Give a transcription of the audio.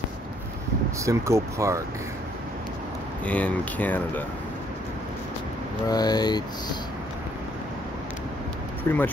Simcoe Park in Canada. Right, pretty much.